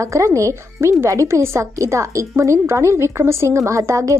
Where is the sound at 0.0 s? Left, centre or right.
Right.